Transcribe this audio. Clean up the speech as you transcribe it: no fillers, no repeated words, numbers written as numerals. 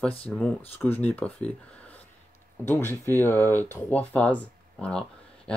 Facilement, ce que je n'ai pas fait. Donc j'ai fait trois phases, voilà. Et